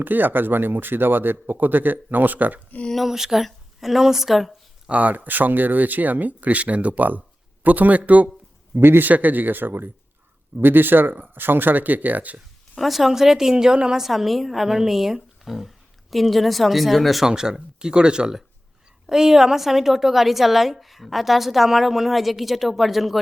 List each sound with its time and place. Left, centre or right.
0.0 s speech: right
2.9 s a woman's voice: centre
4.9 s speech: right
8.7 s speech: right
9.0 s speech: right
12.7 s a woman's voice: centre
17.2 s a woman's voice: centre